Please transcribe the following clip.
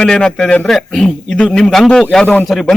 ಏನಾಗ್ತಾ ಇದೆ ಅಂದ್ರೆ, ಇದು ನಿಮ್ಗೆ ಹಂಗು ಯಾವ್ದೋ ಒಂದ್ಸರಿ.